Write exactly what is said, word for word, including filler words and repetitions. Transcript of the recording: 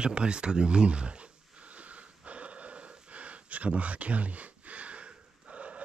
Olha, parece que tá dormindo, velho. Acho que a barraquinha ali.